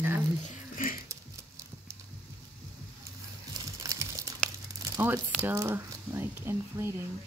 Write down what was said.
Oh, it's still like inflating.